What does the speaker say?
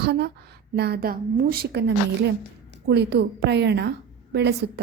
ವಾಹನನಾದ ಮೂಷಿಕನ ಮೇಲೆ ಕುಳಿತು ಪ್ರಯಾಣ ಬೆಳೆಸುತ್ತಾರೆ.